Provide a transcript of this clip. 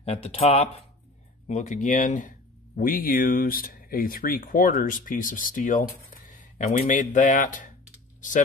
At the top, look again, we used a 3/4 piece of steel and we made that 7.